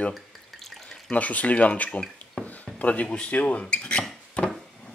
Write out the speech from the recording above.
Нашу сливяночку продегустируем.